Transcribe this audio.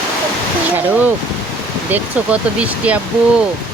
শাহরুখ, দেখছো কত বৃষ্টি আব্বু?